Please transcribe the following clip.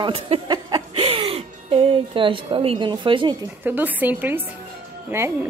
Eita, ficou lindo, não foi, gente? Tudo simples, né?